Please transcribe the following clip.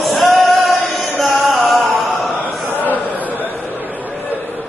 حسین است.